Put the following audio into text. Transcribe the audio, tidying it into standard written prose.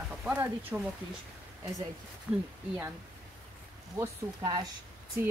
A paradicsomok is, ez egy ilyen hosszúkás.